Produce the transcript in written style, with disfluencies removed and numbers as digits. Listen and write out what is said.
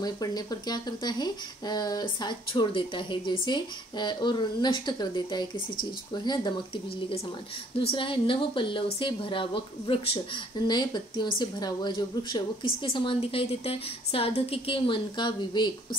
समय पड़ने पर क्या करता है, साथ छोड़ देता है, जैसे और नष्ट कर देता है किसी चीज़ को, है ना, दमकती बिजली के समान। दूसरा है नव पल्लव से भरा वृक्ष, नए पत्तियों से भरा हुआ जो वृक्ष है वो किसके समान दिखाई देता है? साधक के मन का विवेक।